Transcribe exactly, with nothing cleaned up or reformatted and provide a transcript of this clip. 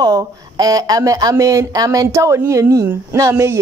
Eh, ame ame amenta oni eni na ame.